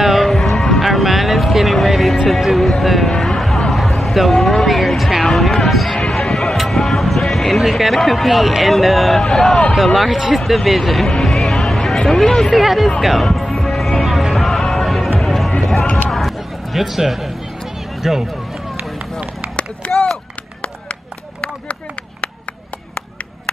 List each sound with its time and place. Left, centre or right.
0.0 s music: centre
3.7 s speech: centre
5.2 s basketball bounce: centre
5.9 s speech: centre
13.0 s music: centre
16.1 s a sound: centre
18.0 s speech: centre
19.9 s run: centre
20.6 s a sound: left